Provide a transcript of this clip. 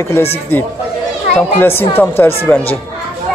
Klasik değil. Tam klasiğin tam tersi bence.